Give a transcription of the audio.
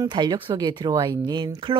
달력 속에 들어와 있는